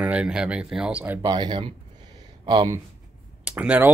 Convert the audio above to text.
and I didn't have anything else, I'd buy him. And that